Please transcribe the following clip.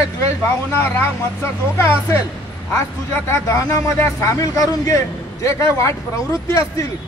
द्वेष भावना, राग, मत्सर जो काय असेल आज तुझ्या त्या दहनामध्ये सामील करून घे. जे काही वाईट प्रवृत्ती असतील.